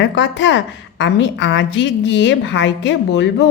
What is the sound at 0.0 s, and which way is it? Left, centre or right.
A woman's voice, left.